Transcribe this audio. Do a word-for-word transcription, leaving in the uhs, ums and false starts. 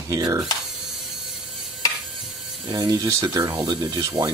Here. And you just sit there and hold it, and it just winds.